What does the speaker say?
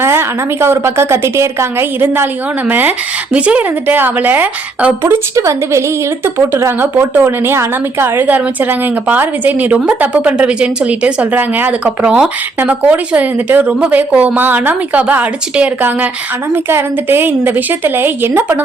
அனாமிகா ஒரு பக்கம் கத்திட்டே இருக்காங்க. இருந்தாலையும் நம்ம விஜய் இருந்துட்டு அவளை பிடிச்சிட்டு வந்து வெளியே இழுத்து போட்டுடுறாங்க. போட்ட உடனே அனாமிகா அழுக ஆரம்பிச்சிடுறாங்க. இங்க பார் விஜய், நீ ரொம்ப தப்பு பண்ற விஜய்ன்னு சொல்லிட்டு சொல்றாங்க. அதுக்கப்புறம் நம்ம கோடீஸ்வரர் இருந்துட்டு ரொம்பவே கோவமா அனாமிகாவை அடிச்சுட்டே இருக்காங்க. அனாமிகா இருந்துட்டு இந்த விஷயத்துல என்ன பண்ண